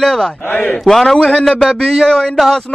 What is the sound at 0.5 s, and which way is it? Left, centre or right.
Speech, left.